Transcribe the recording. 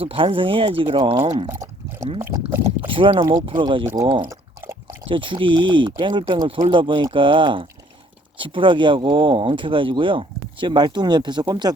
반성해야지 그럼. 응? 줄 하나 못 풀어가지고 저 줄이 뺑글뺑글 돌다 보니까 지푸라기하고 엉켜가지고요. 저 말뚝 옆에서 꼼짝.